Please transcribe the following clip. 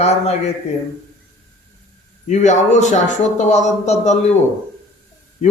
ಕಾರಣ ಆಗೈತಿ. ಇವು ಯಾವ ಶಾಶ್ವತವಾದಂಥದ್ದಲ್ಲಿವು.